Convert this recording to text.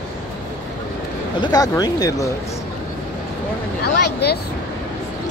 Look how green it looks. I like this.